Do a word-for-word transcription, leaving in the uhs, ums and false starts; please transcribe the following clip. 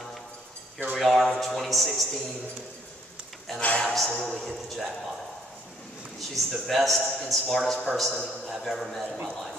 Here we are in twenty sixteen, and I absolutely hit the jackpot. She's the best and smartest person I've ever met in my life.